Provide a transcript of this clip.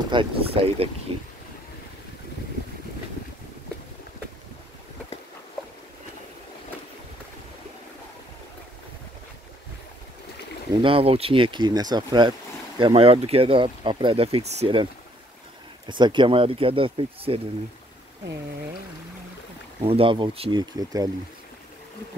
Vontade de sair daqui. Vamos dar uma voltinha aqui nessa praia, que é maior do que a Praia da Feiticeira. Essa aqui é maior do que a da Feiticeira, né? É. Vamos dar uma voltinha aqui até ali.